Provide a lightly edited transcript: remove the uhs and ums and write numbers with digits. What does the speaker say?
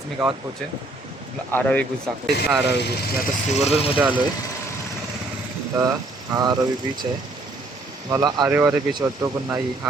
मी गावात पोहोचेन, तुला आरावी बीच दाखवतो. इथला आरावी बीच. मी आता श्रीवर्धनमध्ये आलो आहे. आता हा आरावी बीच आहे. मला आरेवारे बीच वाटतो, पण नाही, हा.